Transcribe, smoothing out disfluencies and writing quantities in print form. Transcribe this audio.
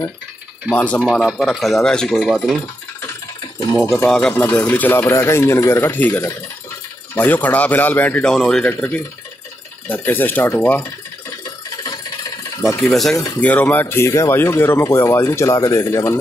मान सम्मान आपका रखा जाएगा, ऐसी कोई बात नहीं। तो मौके पर आकर अपना देख ली, चला पर आकर इंजन गियर का ठीक है ट्रैक्टर भाइयों। खड़ा फिलहाल, बैटरी डाउन हो रही है ट्रैक्टर की, धक्के से स्टार्ट हुआ। बाकी वैसे गेयरों में ठीक है भाइयों, गेयरों में कोई आवाज़ नहीं, चला के देख लिया मैंने।